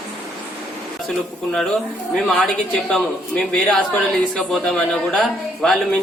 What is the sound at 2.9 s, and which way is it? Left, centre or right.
Speech, centre.